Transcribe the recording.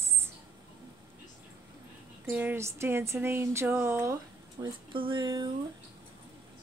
There's Dancing Angel with blue.